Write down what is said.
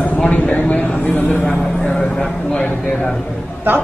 Morning time அப்படி வந்துடுறாங்க. ஆவரேஜாக 3000 பேர் 6000 பேர்.